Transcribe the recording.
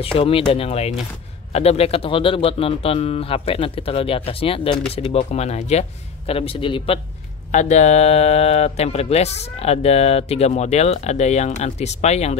Xiaomi dan yang lainnya. Ada bracket holder buat nonton HP, nanti taruh di atasnya dan bisa dibawa kemana aja karena bisa dilipat. Ada tempered glass, ada 3 model, ada yang anti spy yang